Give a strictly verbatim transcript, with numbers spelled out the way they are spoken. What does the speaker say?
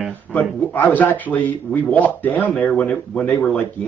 But I was actually, we walked down there when it when they were like